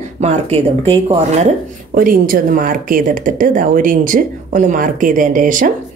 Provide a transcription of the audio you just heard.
Mark ചെയ്ത് കൊടുക്കുക. ഈ കോർണർ 1 ഇഞ്ച് ഒന്ന് മാർക്ക് ചെയ്തെടുത്തിട്ട് ഇതാ 1 ഇഞ്ച് ഒന്ന് മാർക്ക് ചെയ്തതിന് ശേഷം.